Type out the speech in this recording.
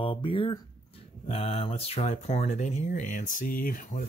Beer. Let's try pouring it in here and see what it